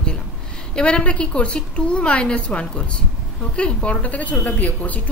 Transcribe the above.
দিলাম। এবার আমরা কি করছি? 2 মাইনাস 1 করছি। ওকে, বড়টা থেকে ছোটটা বিয়োগ করছি।